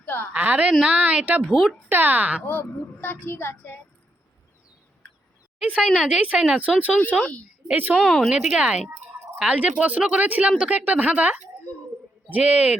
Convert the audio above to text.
আরে না, এটা ভুট্টা। ও ভুট্টা, ঠিক আছে। এই সাইনাজ, এই সাইনাজ, শোন শোন শোন, এই শোন, এদিকে আয়। কাল যে প্রশ্ন করেছিলাম তোকে একটা ধাঁধা, যে।